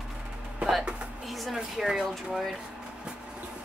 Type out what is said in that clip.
But he's an Imperial droid.